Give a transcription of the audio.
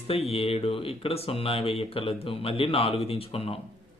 7, ఇక్కడ 0 వేయక్కర్లేదు. మళ్ళీ 4 దించుకున్నాం.